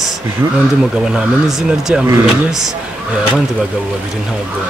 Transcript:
N'undi mugabo ntamenye izina rye ambwira yes. Abandi bagabo babiri ntabwo.